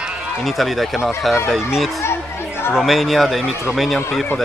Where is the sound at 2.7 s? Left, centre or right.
Centre.